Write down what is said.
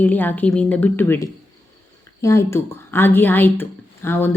ಆ ಕಿವಿಯಿಂದ ಬಿಟ್ಟು ಬಿಡಿ. ಆಯಿತು, ಆಗಿ ಆಯಿತು. ಆ ಒಂದು.